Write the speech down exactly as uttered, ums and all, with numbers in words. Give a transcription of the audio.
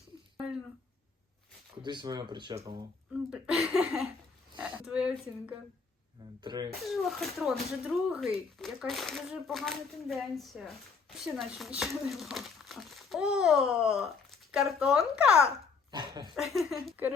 Реально. Кудись ми його причепимо. Ну, б- Твоя оцінка. Е, Три. Це ж лохотрон, вже другий. Якась дуже погана тенденція. Ще наче нічого не було. О, картонка?